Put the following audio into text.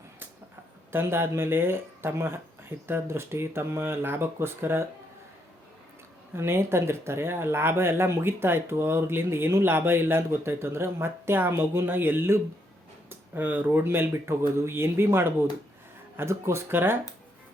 ತಂದಾದಮೇಲೆ ತಮ್ಮ ಹಿತದೃಷ್ಟಿ, ತಮ್ಮ ಲಾಭಕ್ಕೋಸ್ಕರನೇ ತಂದಿರ್ತಾರೆ. ಆ ಲಾಭ ಎಲ್ಲ ಮುಗಿತಾಯಿತು, ಅವ್ರಲಿಂದ ಏನೂ ಲಾಭ ಇಲ್ಲ ಅಂತ ಗೊತ್ತಾಯ್ತು ಅಂದ್ರೆ ಮತ್ತೆ ಆ ಮಗುನ ಎಲ್ಲೂ ರೋಡ್ ಮೇಲೆ ಬಿಟ್ಟು ಹೋಗೋದು, ಏನು ಭೀ ಮಾಡ್ಬೋದು. ಅದಕ್ಕೋಸ್ಕರ.